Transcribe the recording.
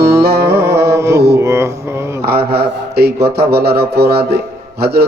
আল্লাহু আহাদ। এই কথা বলার অপরাধে হযরত।